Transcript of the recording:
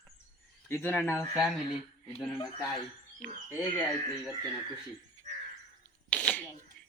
ಇದು ನನ್ನ ಫ್ಯಾಮಿಲಿ, ಇದು ನನ್ನ ತಾಯಿ. ಹೇಗೆ ಆಯಿತು ಇವತ್ತಿನ ಖುಷಿ?